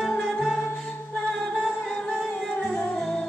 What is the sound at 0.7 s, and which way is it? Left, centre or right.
Music, centre.